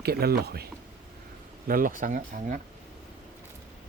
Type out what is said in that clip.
Sikit leloh weh. Leloh sangat-sangat.